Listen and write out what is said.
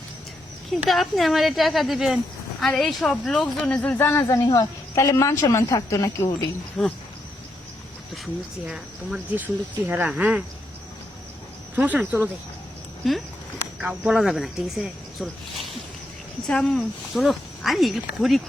কিন্তু আপনি আমার টাকা দিবেন, আর এই সব লোকজনে যদি জানাজানি হয় তাহলে মান সম্মান থাকতো না কেউ। শোনো, কত সুন্দর চেহারা তোমার, যে সুন্দর চেহারা, হ্যাঁ সমস্যা নেই, চলো যাই। হুম? কাউ বলা যাবে না, ঠিক আছে? চলো। জামু। চলো। আরে এগুলো খড়ি।